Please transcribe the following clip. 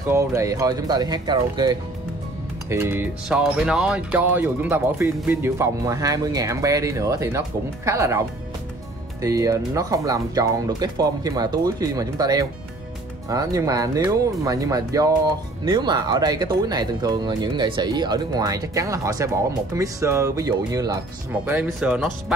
Cô này thôi chúng ta đi hát karaoke. Thì so với nó, cho dù chúng ta bỏ pin dự phòng mà 20.000 ampere đi nữa thì nó cũng khá là rộng. Thì nó không làm tròn được cái form khi mà túi khi mà chúng ta đeo. Nhưng mà nếu mà ở đây cái túi này thường thường là những nghệ sĩ ở nước ngoài chắc chắn là họ sẽ bỏ một cái mixer, ví dụ như là một cái mixer Noxpad.